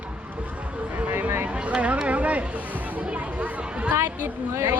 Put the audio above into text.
ไม่ ได้เอาได้เอาได้ ใต้ติดมือ